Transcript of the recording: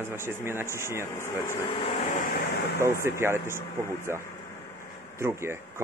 Nazywa się zmiana ciśnienia atmosferycznego. To usypia, ale też pobudza. Drugie.